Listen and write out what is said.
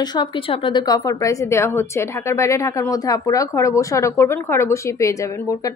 সব কিছু আপনাদেরকে অফার প্রাইসে দেওয়া হচ্ছে। ঢাকার বাইরে ঢাকার মধ্যে আপুরা ঘরে বসে অর্ডার করবেন, ঘরে বসেই পেয়ে যাবেন। বোরকাটা।